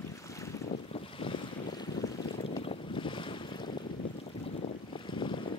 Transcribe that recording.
(no speech)